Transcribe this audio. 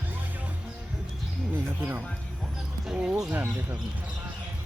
นี่ครับพี่น้อง โอ้งามเลยครับ